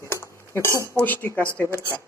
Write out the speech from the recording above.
हे खूप पौष्टिक असते बरं का.